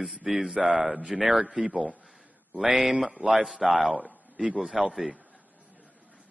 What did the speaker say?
These generic people. Lame lifestyle equals healthy.